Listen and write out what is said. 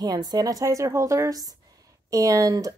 Hand sanitizer holders. And